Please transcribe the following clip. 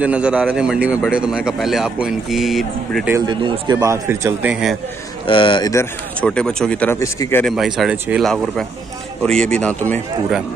नज़र आ रहे थे मंडी में बड़े, तो मैं कहा पहले आपको इनकी डिटेल दे दूं, उसके बाद फिर चलते हैं इधर छोटे बच्चों की तरफ। इसके कह रहे हैं भाई 6.5 लाख रुपए और ये भी दांतों में पूरा है।